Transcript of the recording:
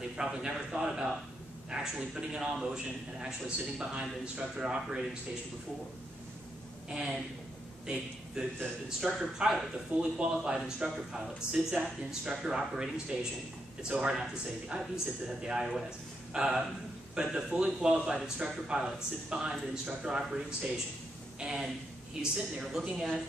They probably never thought about actually putting it on motion and actually sitting behind the instructor operating station before. And the instructor pilot, the fully qualified instructor pilot, sits at the instructor operating station. It's so hard not to say the IP sits at the IOS. But the fully qualified instructor pilot sits behind the instructor operating station, and he's sitting there looking at